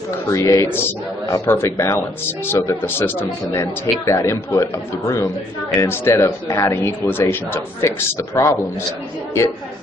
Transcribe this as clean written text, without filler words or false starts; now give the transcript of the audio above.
Creates a perfect balance so that the system can then take that input of the room and instead of adding equalization to fix the problems, it